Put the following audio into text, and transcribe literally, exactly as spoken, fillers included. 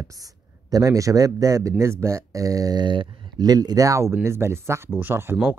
تمام يا شباب، ده بالنسبة آه للايداع وبالنسبة للسحب وشرح الموقع.